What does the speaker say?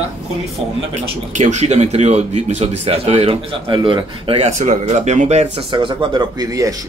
Con il phon per l'asciugatura. Che è uscita mentre io mi sono distratto, vero? Esatto. Allora, ragazzi, allora, l'abbiamo persa sta cosa qua, però qui riesci.